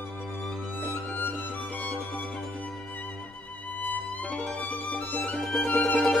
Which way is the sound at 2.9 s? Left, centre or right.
Centre.